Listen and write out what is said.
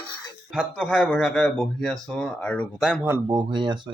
ভাতটো খাই বঢ়িয়াকৈ বহি আছোঁ আৰু গোটাই মহাল বহি আছোঁ।